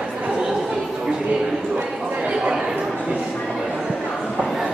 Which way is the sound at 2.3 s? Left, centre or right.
Centre.